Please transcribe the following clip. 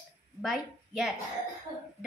By air.